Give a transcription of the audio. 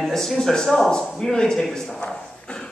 As students ourselves, we really take this to heart.